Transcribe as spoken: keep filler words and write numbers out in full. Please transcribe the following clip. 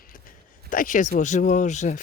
Tak się złożyło, że